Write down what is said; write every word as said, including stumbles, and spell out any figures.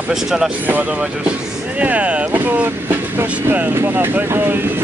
Bezczela się nie ładować już. Nie, nie, bo to ktoś ten, pana tego i...